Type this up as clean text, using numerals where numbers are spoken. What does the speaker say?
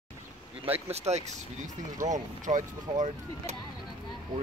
We make mistakes, we do things wrong, we try too hard. Or